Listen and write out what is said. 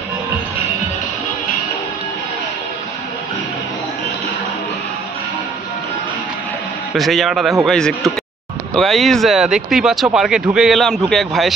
তো সেই জায়গাটা দেখো গাইজ একটু। তো গাইজ দেখতেই পাচ্ছ পার্কে ঢুকে গেলাম, ঢুকে এক ভাইয়ের